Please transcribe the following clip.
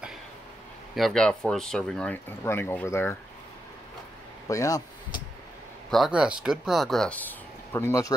Yeah, I've got 4 serving running over there. But yeah, progress, good progress. Pretty much.